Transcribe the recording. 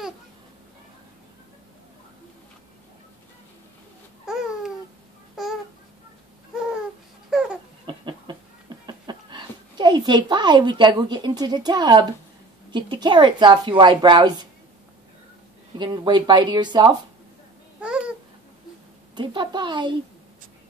Okay, say bye. We gotta go get into the tub. Get the carrots off your eyebrows. You gonna wave bye to yourself? Say bye-bye.